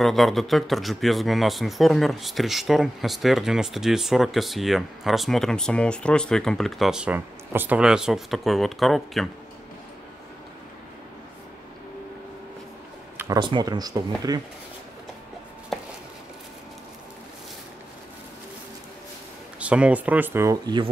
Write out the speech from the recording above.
Радар-детектор GPS GLONASS Informer Streetstorm STR9940SE. Рассмотрим само устройство и комплектацию. Поставляется вот в такой вот коробке. Рассмотрим, что внутри. Само устройство, его